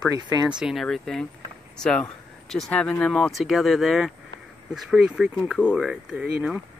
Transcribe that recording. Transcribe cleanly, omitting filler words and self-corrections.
Pretty fancy and everything. So just having them all together there looks pretty freaking cool right there, you know?